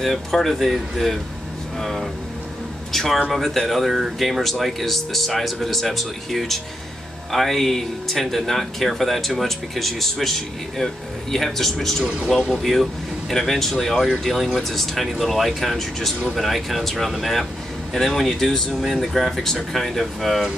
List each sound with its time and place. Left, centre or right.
0.0 s speech: centre
12.1 s speech: centre
13.3 s speech: centre
14.6 s speech: centre